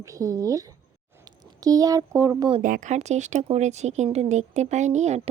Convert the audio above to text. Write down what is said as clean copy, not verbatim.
ভিড়। কি আর করব, দেখার চেষ্টা করেছি কিন্তু দেখতে পাইনি। আর।